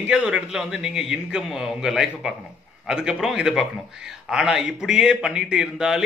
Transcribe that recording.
எங்கேயாவது ஒரு இடத்துல வந்து நீங்கள் இன்கம் உங்கள் லைஃப்பை பார்க்கணும், அதுக்கப்புறம் இதை பார்க்கணும். ஆனால் இப்படியே பண்ணிகிட்டே இருந்தாலே.